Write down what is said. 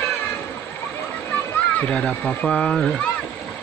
Tidak ada apa-apa.